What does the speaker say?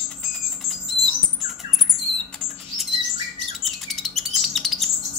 (no speech)